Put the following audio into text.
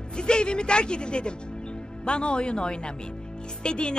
Size evimi terk edin dedim. Bana oyun oynamayın. İstediğiniz